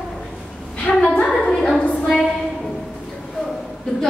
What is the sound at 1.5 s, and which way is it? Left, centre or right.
Speech, centre.